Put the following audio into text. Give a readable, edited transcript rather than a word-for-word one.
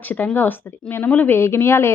ఖచ్చితంగా వస్తుంది. మినుములు వేగినాయా లేదా.